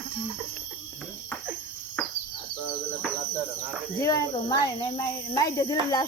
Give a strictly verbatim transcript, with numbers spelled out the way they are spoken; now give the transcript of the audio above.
জীবনে তো মারে নাই, মাই মাইটা দিলাম।